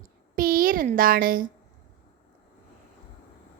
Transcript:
പേരെന്താണ്?